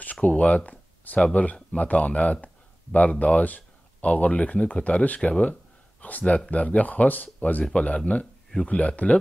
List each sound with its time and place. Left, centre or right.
0.0 s speech: left